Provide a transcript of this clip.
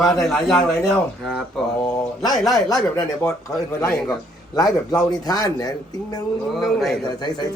มาได้หลายอย่างหลายแนว ครับ อ๋อไล่แบบนั้นเนี่ยบอสเขาเอิ้นว่าไล่อย่างก่อนไล่แบบเล่านิทานเนี่ยติ้งน้องติ้งน้องเนี่ยใส่ใส่